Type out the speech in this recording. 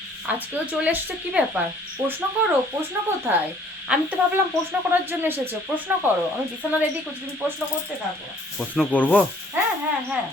আজকেও চলে এসেছো, কি ব্যাপার? প্রশ্ন করো, প্রশ্ন কোথায়? আমি তো ভাবলাম প্রশ্ন করার জন্য এসেছো, প্রশ্ন করো। আমি বিছানা রেডি করছি, তুমি প্রশ্ন করতে থাকো। প্রশ্ন করব? হ্যাঁ হ্যাঁ হ্যাঁ।